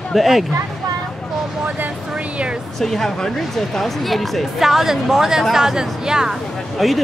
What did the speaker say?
The egg. That one for more than 3 years. So you have hundreds or thousands? What do you say? Thousands, more than thousands. Yeah. Are you the